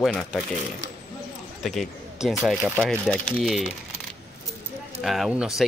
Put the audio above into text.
Bueno, hasta que quién sabe, capaz de aquí a unos 6.